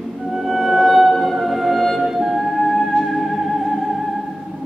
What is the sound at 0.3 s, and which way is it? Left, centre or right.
Music, centre.